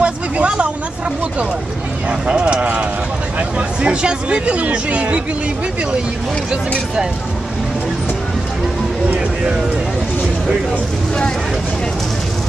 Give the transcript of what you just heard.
Вас выбивала, а у нас работала. Ага. Сейчас выбила уже, и выбила, и выбила, и мы уже замерзаем. Нет, я выиграл.